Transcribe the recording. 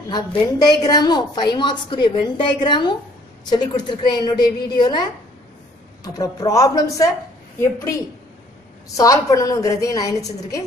நான் when டயக்ராமும் 5 மார்க்ஸ்க்குரிய when டயக்ராமும் சொல்லி கொடுத்துருக்குறேன் என்னுடைய வீடியோவில். அப்புறம் ப்ராப்ளம்ஸை எப்படி சால்வ் பண்ணணுங்கிறதையும் நான் என்ன செஞ்சிருக்கேன்.